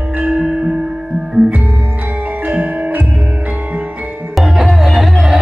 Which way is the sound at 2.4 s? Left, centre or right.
Right.